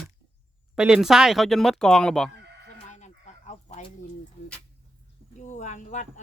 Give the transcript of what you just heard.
ไปเล่นทรายเขาจนหมดกองแล้วบ่ สมัยนั้นเอาไปลินอยู่อันวัด